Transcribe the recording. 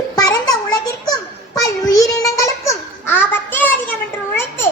பரந்த உலகிற்கும் பல் உயிரினங்களுக்கும் ஆபத்தே அதிகம் என்று உழைத்து.